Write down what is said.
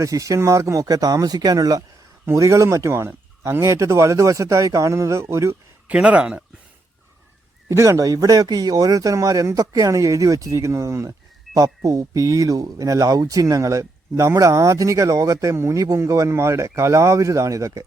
ശിഷ്യന്മാർക്കുമൊക്കെ താമസിക്കാനുള്ള മുറികളും മറ്റുമാണ്. അങ്ങേയറ്റത്ത് വലതുവശത്തായി കാണുന്നത് ഒരു കിണറാണ്. ഇത് കണ്ടോ, ഇവിടെയൊക്കെ ഈ ഓരോരുത്തന്മാർ എന്തൊക്കെയാണ് എഴുതി വച്ചിരിക്കുന്നതെന്ന്. പപ്പു, പീലു, പിന്നെ ലവ് ചിഹ്നങ്ങൾ. നമ്മുടെ ആധുനിക ലോകത്തെ മുനിപുങ്കവന്മാരുടെ കലാവിരുതാണ് ഇതൊക്കെ.